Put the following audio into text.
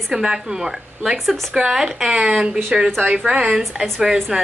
Come back for more. Like, subscribe, and be sure to tell your friends. I swear it's not.